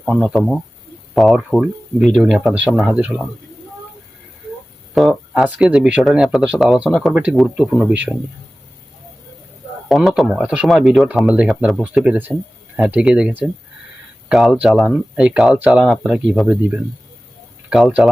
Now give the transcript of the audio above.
অন্যতম powerful video নিয়ে আপনাদের সামনে হাজির হলাম। তো আজকে যে বিষয়টা নিয়ে আপনাদের সাথে আলোচনা করবে, একটি গুরুত্বপূর্ণ বিষয় নিয়ে। অন্যতম, এত সময় ভিডিওর থাম্বনেল দেখে আপনারা বুঝতে পেরেছেন, হ্যাঁ ঠিকই দেখেছেন, কাল চালান। এই কাল চালান আপনারা কিভাবে দিবেন, কাল চালান।